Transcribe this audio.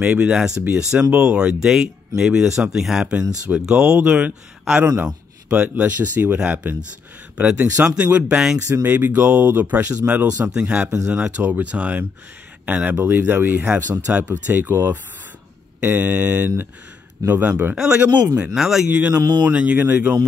Maybe that has to be a symbol or a date. Maybe there's something happens with gold or I don't know. But let's just see what happens. But I think something with banks and maybe gold or precious metals, something happens in October time. And I believe that we have some type of takeoff in November. And like a movement. Not like you're going to moon and you're going to go.